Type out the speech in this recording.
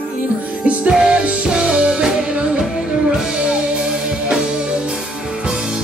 It's damn sure better than the rain.